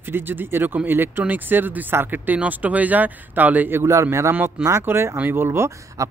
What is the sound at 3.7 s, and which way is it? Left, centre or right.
Speech, right.